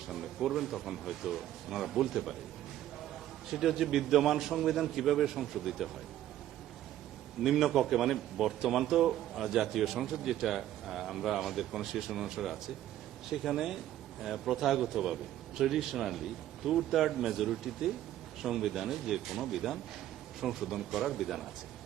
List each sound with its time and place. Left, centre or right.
0.1 s a man's voice: centre
3.5 s a man's voice: centre
7.4 s a man's voice: centre